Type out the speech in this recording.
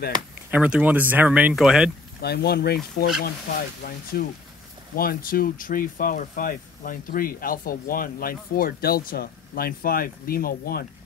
Hammer 3-1, this is Hammer Main. Go ahead. Line 1, range 415. Line 2, 1, 2, 3, 4, 5. Line 3, Alpha 1. Line 4, Delta. Line 5, Lima 1.